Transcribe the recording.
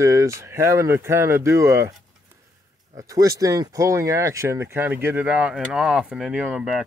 Is having to kind of do a twisting, pulling action to kind of get it out and off, and then the other one back.